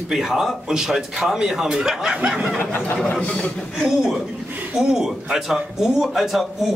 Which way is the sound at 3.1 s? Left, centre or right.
Left.